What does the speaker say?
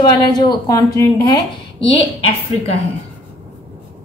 वाला जो कॉन्टिनेंट है ये अफ्रीका है।